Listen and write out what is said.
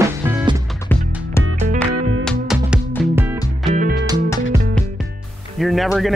You're never gonna